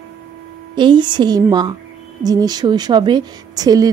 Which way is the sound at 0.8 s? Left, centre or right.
Centre.